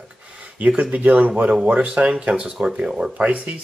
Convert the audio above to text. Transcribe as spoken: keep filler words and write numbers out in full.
You could be dealing with a water sign, Cancer, Scorpio, or Pisces.